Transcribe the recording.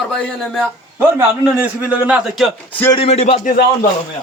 ভাই এনে মিয়া। ধর মিয়া, আপনি না এসিবি লাগে না থাকে সিআইডি মেডি বাদ দিয়ে যাওয়ান ভালো মিয়া।